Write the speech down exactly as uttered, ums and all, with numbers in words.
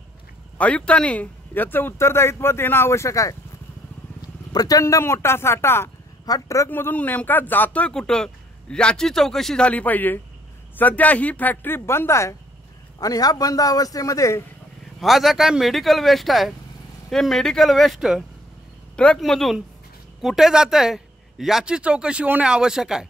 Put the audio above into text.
आयुक्तांनी याचं उत्तरदायित्व देणं आवश्यक आहे. प्रचंड मोठा साठा हा ट्रकमधून नेमका जातोय कुठं याची चौकशी झाली पाहिजे. सध्या ही फॅक्टरी बंद आहे आणि ह्या बंद अवस्थेमध्ये हा जो काय मेडिकल वेस्ट आहे, हे मेडिकल वेस्ट ट्रकमधून कुठे जात आहे याची चौकशी होणे आवश्यक आहे.